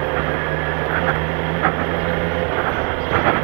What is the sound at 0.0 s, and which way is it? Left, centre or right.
Vehicle, right.